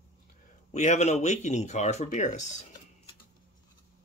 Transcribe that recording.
We have an Awakening card for Beerus.